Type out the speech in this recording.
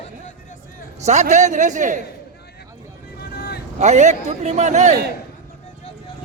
સાથે જ રહેશે. આ એક ચૂંટણીમાં નહીં.